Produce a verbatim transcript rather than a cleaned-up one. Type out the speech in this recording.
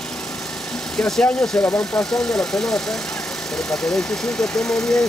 Que hace años se la van pasando la pelota, pero para que veinticinco estemos bien.